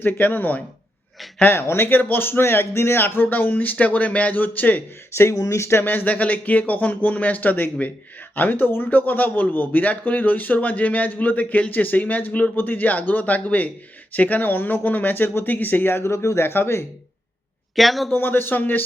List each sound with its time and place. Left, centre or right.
0.0 s speech: left
1.4 s speech: left
1.9 s speech: left
5.1 s speech: left
5.8 s speech: left
6.1 s speech: left
16.1 s speech: left
16.4 s speech: left
17.7 s speech: centre
18.1 s speech: left